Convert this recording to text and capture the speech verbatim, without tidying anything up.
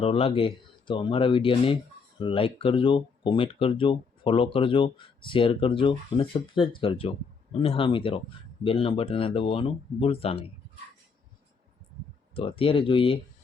લાગે તો અમારા વિડીયોને લાઈક કરજો, કોમેન્ટ કરજો, ફોલો કરજો, શેર કરજો અને સબસ્ક્રાઈબ કરજો. અને હા મિત્રો, બેલના બટનને દબાવવાનું ભૂલતા નહીં. તો અત્યારે જોઈએ.